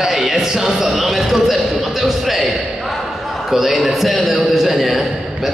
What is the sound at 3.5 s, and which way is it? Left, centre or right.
A man's voice, centre.